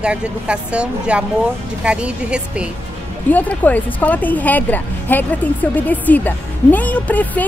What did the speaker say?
Lugar de educação, de amor, de carinho e de respeito. E outra coisa, a escola tem regra, regra tem que ser obedecida. Nem o prefeito.